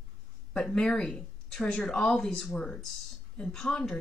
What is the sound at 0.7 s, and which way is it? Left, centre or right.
Speech, centre.